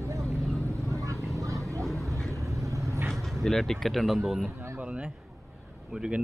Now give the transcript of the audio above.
ഇതിലെ ടിക്കറ്റ് ഉണ്ടെന്ന് തോന്നുന്നു. ഞാൻ പറഞ്ഞേ മുരുകൻ.